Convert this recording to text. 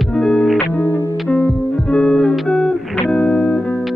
(no speech)